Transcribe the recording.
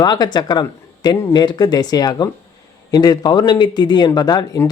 விவாக சக்கரம் தென் மேற்கு திசையாகும். இன்று பௌர்ணமி திதி என்பதால் இன்று.